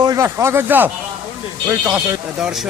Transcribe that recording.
ওই বা সড়কের দাও ওই কাজ। দর্শক।